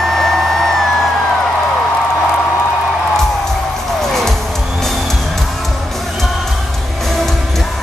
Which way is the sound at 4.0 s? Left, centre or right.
Centre.